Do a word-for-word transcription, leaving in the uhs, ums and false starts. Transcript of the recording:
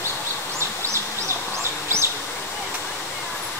(no speech)